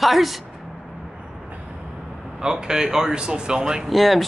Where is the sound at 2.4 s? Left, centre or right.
Centre.